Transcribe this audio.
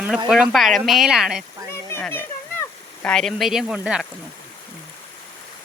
നമ്മളിപ്പോഴും പഴമയിലാണ്. അതെ, പാരമ്പര്യം കൊണ്ട് നടക്കുന്നു.